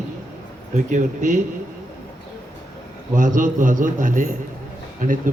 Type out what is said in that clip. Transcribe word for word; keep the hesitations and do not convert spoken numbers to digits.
डोक्यावरती वाजवत वाजवत आले आणि.